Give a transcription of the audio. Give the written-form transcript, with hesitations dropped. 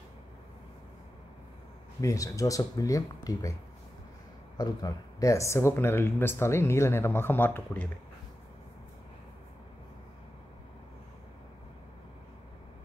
B Joseph William Debye. 64. Dash சிவப்பு நிற litmus தாளை நீல நிறமாக மாற்றக்கூடியது.